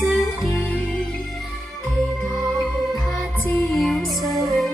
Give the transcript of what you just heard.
見，祈求他朝相。